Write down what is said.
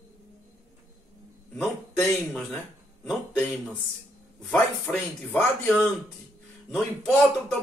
Não temas, né? Não temas. Vá em frente, vá adiante. Não importa o tamanho.